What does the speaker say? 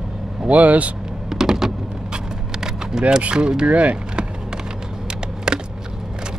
I was. You'd absolutely be right.